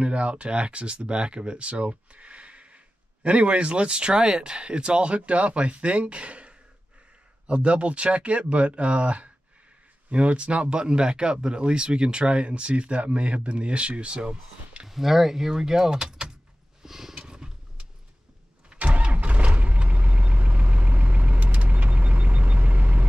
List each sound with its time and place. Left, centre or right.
0.0 s speech: right
14.9 s speech: centre
16.8 s wild animals: centre
17.1 s wild animals: centre
18.7 s vehicle: right